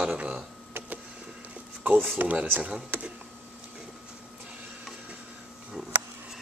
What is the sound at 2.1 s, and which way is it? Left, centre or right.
Speech, right.